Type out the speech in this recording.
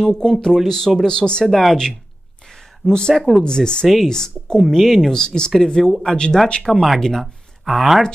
O controle sobre a sociedade. No século XVI, Comenius escreveu a Didática Magna, a arte